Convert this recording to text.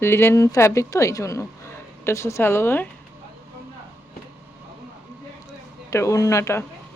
Linen fabric তো এই জন্য। এটা হচ্ছে সালোয়ার, এটার ওড়নাটা।